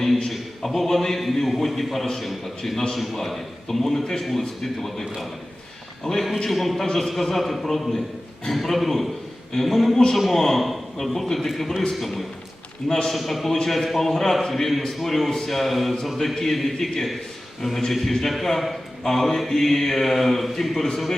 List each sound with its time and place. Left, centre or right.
0.3 s a man's voice: centre
6.5 s a man's voice: centre
12.9 s a man's voice: centre
13.1 s a man's voice: centre